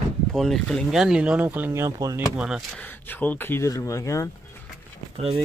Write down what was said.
Polnik qilingan, linoleum qilingan polnik, mana чехол kiydirilmagan. Пробег.